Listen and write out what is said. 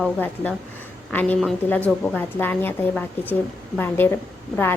खाऊ घातलं आणि मग तिला झोपू घातलं. आणि आता हे बाकीचे भांडे.